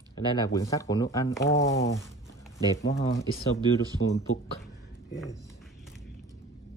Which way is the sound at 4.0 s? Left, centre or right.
Left.